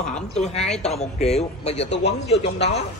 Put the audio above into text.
Hổm tôi hai tờ 1 triệu, bây giờ tôi quấn vô trong đó.